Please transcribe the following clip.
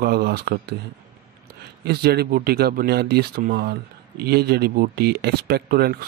का आगाज़ करते हैं। इस जड़ी बूटी का बुनियादी इस्तेमाल, ये जड़ी बूटी एक्सपेक्टोरेंट।